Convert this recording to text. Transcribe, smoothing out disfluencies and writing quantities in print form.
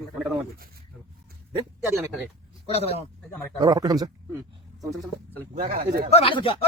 অনেক কাদা লাগবে। দিলাম একটা রে। কয়টা আছে ভাই আমার? এই যে আমার একটা। আবার ফটকে খেলছে। চলুন, চলুন, চলুন। এই যে। ওই ভাই।